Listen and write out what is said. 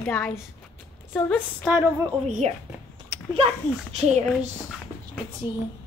Guys, so let's start over here. We got these chairs, as you can see.